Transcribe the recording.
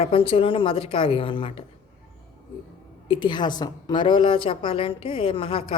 ప్రపంచంలోనే మొదటి కావ్యం అన్నమాట. ఇతిహాసం మరోలా చెప్పాలంటే.